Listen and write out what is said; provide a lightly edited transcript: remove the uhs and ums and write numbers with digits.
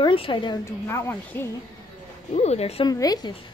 Inside I do not want to see. Ooh, there's some vases.